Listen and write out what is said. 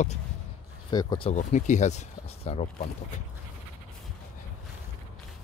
Fölkocogok Nikihez, aztán roppantok.